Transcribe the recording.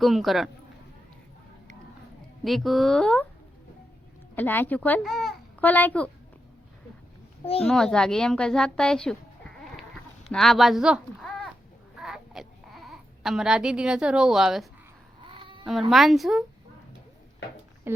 કુંભકરણ દીકુ, એટલે આંખું ખોલ, ખોલ આંખું. નો જાગે એમ કઈ જાગતા હશું. આ બાજુ જો, અમારા દીદીને તો રોવું આવે છે. અમારે માનશું.